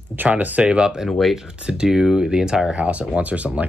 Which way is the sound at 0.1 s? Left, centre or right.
Right.